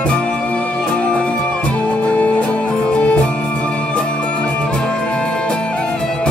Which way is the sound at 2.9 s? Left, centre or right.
Left.